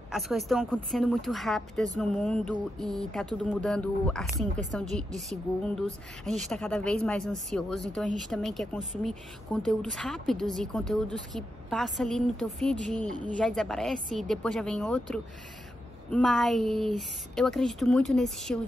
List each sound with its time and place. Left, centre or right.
0.1 s a woman's voice: centre